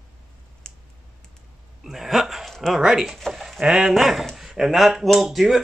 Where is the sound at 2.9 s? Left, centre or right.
Centre.